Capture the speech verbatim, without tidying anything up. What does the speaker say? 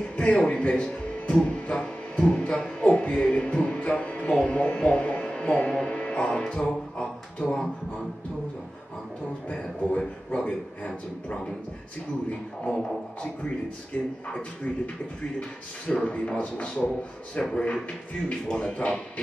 Peyote paste, puta, puta, opiated puta, momo, momo, momo, auto, auto, ontos, ontos, bad boy, rugged, handsome, prominent, siguri, momo, secreted skin, excreted, excreted, syrupy muscle soul, separated, fused one atop.